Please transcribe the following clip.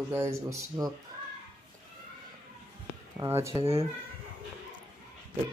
Guys, what's up? आज है।